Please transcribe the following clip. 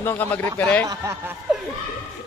Marunong ka mag-referee?